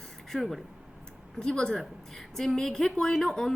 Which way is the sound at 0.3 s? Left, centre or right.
Centre.